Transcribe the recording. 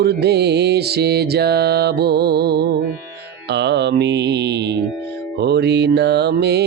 দেশে যাব আমি হরি নামে।